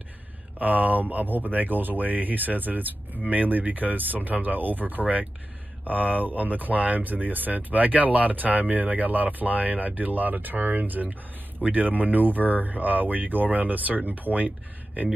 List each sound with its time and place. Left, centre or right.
0.6 s speech: right
5.0 s speech: right
5.9 s speech: right